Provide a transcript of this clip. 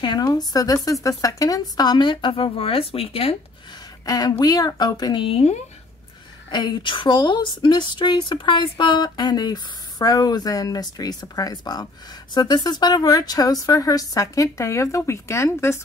Channel. So this is the second installment of Aurora's Weekend, and we are opening a Trolls Mystery Surprise Ball and a Frozen Mystery Surprise Ball. So this is what Aurora chose for her second day of the weekend. This